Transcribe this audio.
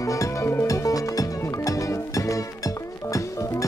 (no speech)